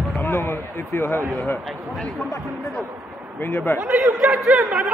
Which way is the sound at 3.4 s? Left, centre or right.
Left.